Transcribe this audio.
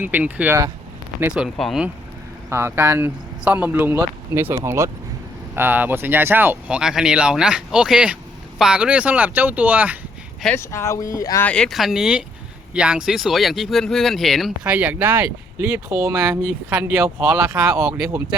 ซึ่งเป็นเครือในส่วนของ การซ่อมบำรุงรถในส่วนของรถ หมดสัญญาเช่าของอาคเนเรานะ โอเค ฝากกันด้วยสำหรับเจ้าตัว HRV RS คันนี้ อย่างสวยๆอย่างที่เพื่อนๆเห็น ใครอยากได้รีบโทรมามีคันเดียวพอราคาออกเดี๋ยวผมแจ้ง